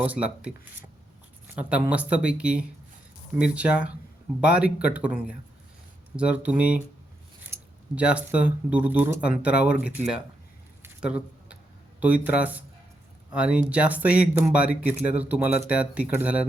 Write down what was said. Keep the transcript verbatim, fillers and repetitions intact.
लागते. आता मस्तपैकी मिरच्या बारीक कट करून घ्या. जर तुम्ही जास्त दूर दूर अंतरावर घेतल्या तर तोही त्रास, आणि जास्तही एकदम बारीक घेतल्या तर तुम्हाला त्या तिखट झाल्या.